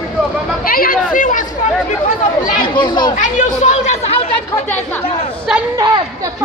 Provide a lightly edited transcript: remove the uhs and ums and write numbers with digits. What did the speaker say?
ANC was formed because of land, and you sold us out at CODESA. Send the